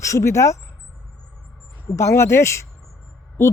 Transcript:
সুবিধা বাংলাদেশ।